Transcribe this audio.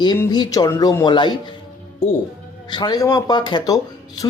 MV Chandramalai ও সারেগামাপা খ্যাত।